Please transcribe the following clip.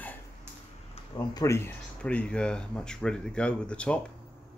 But I'm pretty much ready to go with the top.